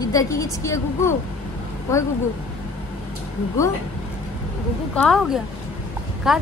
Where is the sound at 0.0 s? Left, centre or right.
Centre.